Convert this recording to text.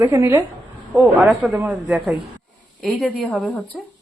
দেখে নিলে। ও আর একটা তোমাদের দেখাই, এইটা দিয়ে হবে হচ্ছে।